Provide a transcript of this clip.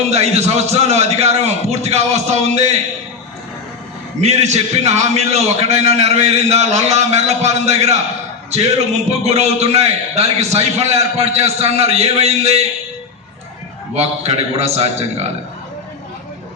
5 సంవత్సరాలు అధికారం పూర్తిగా వస్తా ఉంది. మీరు చెప్పిన హామీల్లో ఒకటైనా నెరవేరిందా? లొల్లా మెర్లపాలెం దగ్గర చేలు ముంపుకు గురవుతున్నాయి, దానికి సైఫన్లు ఏర్పాటు చేస్తున్నారు, ఏమైంది? ఒక్కడి కూడా సాధ్యం కాలేదు.